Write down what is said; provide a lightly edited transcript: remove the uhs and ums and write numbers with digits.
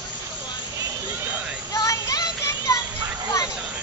No, I'm gonna do something funny.